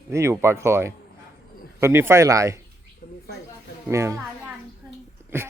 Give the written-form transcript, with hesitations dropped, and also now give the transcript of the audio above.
ที่อยู่ปากซอยเพิ่นมีไฟหลาย แม่น หลายอย่างเพิ่น